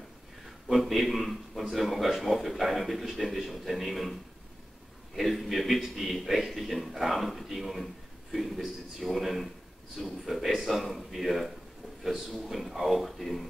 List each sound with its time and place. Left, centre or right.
0.7 s a man's voice: centre